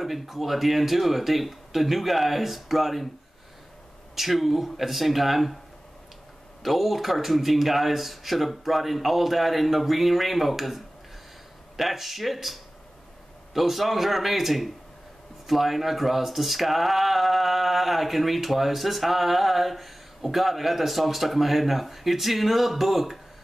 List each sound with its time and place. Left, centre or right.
0.0 s speech: centre
4.1 s speech: centre
6.6 s speech: centre